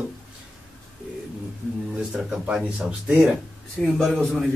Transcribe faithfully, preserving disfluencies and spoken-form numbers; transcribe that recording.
Eh, nuestra campaña es austera. Sin embargo, se